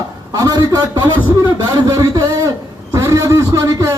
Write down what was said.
America towers మీద దాడి జరిగితే చర్య తీసుకోనికే.